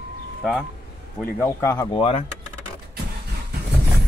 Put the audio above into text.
Tá? Vou ligar o carro agora.